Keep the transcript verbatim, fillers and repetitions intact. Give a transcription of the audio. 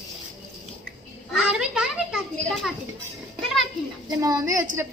మా మమ్మీ వచ్చేటప్పుడు.